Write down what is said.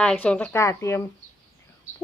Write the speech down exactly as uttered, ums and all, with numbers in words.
อีกสองตะกร้าเตรียม